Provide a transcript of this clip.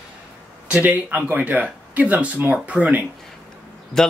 Today I'm going to give them some more pruning. The